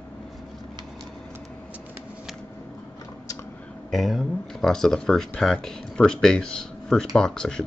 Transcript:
And last of the first pack, first base, first box, I should